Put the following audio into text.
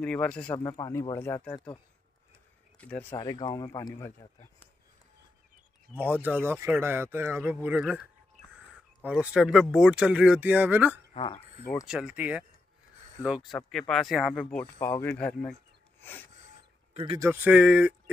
River से सब में पानी बढ़ जाता है, तो इधर सारे गांव में पानी भर जाता है। बहुत ज़्यादा फ्लड आ जाता है यहाँ पे पूरे में। और उस टाइम पे बोट चल रही होती है यहाँ पे ना। हाँ, बोट चलती है, लोग सबके पास यहाँ पे बोट पाओगे घर में। क्योंकि जब से।